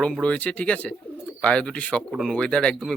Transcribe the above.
রয়েছে, ঠিক আছে। পায়ে দুটি শখ করুন, ওয়েদার একদমই।